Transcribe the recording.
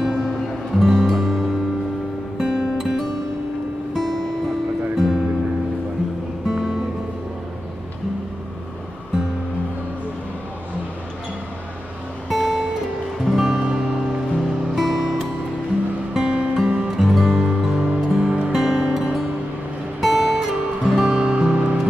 (no speech)